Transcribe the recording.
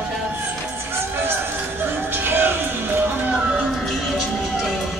Sends his first bouquet on the engagement day.